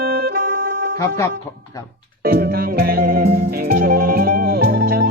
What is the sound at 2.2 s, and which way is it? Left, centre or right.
Music, right.